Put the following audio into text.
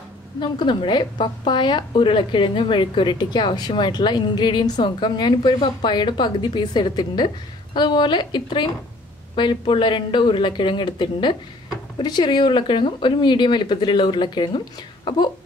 നമുക്ക് നമ്മുടെ പപ്പായ ഉരുളക്കിഴങ്ങ് മെഴുക്കുരുട്ടിക്ക് ആവശ്യമായിട്ടുള്ള ഇൻഗ്രീഡിയൻസ് നോക്കാം. ഞാനിപ്പോൾ ഒരു പപ്പായയുടെ പകുതി പീസ് എടുത്തിട്ടുണ്ട്. അതുപോലെ ഇത്രയും വലിപ്പമുള്ള രണ്ട് ഉരുളക്കിഴങ്ങ് എടുത്തിട്ടുണ്ട്. ഒരു ചെറിയ ഉരുളക്കിഴങ്ങും ഒരു മീഡിയം വലിപ്പത്തിലുള്ള ഉരുളക്കിഴങ്ങും. അപ്പോൾ